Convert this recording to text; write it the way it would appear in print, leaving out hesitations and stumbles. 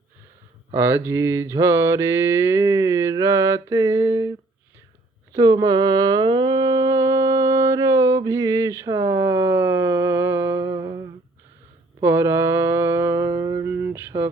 আজি ঝড়ের রাতে তোমার অভিশাপ পরাণ।